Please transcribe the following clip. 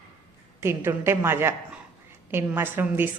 తింటుంటే మజా. నేను మష్రూమ్.